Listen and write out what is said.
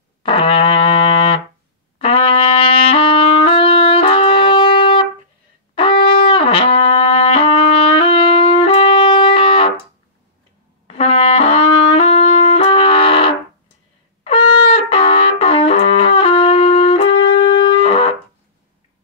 (no speech)